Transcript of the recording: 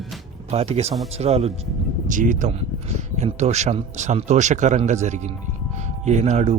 25 సంవత్సరాలు జీవితం ఎంతో సంతోషకరంగా జరిగింది. ఏనాడు.